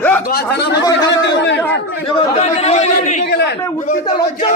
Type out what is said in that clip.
উঠতে লজ্জা।